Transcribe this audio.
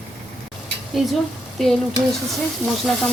এই যে তেল উঠে এসেছে, মশলাটা।